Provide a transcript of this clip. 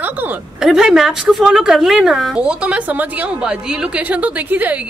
कौन? अरे भाई, मैप्स को फॉलो कर लेना। वो तो मैं समझ गया हूँ बाजी, लोकेशन तो देखी जाएगी।